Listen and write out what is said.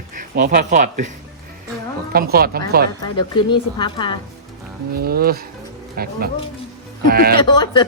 หมอพาคลอดดิทำคลอดทำคลอด ไปไปเดี๋ยวคืนนี้สิพาพา เออหักเนาะ โอ้ย